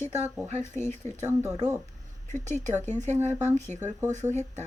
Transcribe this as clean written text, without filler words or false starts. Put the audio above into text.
할 수 있을 정도로 규칙적인 생활 방식을 고수했다.